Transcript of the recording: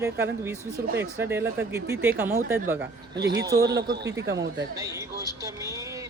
कारण 20-20 रुपये एक्स्ट्रा द्यायला तर किती ते कमवत आहेत बघा. म्हणजे ही चोर लोक किती कमवत आहेत. नाही, ही गोष्ट मी.